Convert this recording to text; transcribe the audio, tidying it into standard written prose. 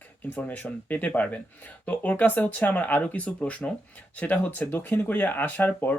Information পেতে পারবেন। তো ওর কাছে হচ্ছে আমার আরও কিছু প্রশ্ন, সেটা হচ্ছে দক্ষিণ কোরিয়া আসার পর।